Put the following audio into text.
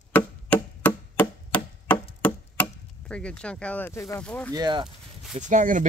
Pretty good chunk out of that 2x4. Yeah, it's not going to be.